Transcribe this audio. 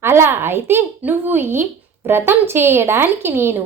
అలా అయితే నువ్వు ఈ వ్రతం చేయడానికి నేను